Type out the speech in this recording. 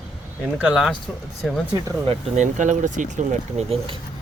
వెనక last 7 seater ఉన్నట్టుంది, వెనకాల కూడా సీట్లు ఉన్నట్టుంది దీనికి.